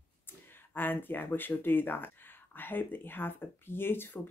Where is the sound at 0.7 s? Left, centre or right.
Left.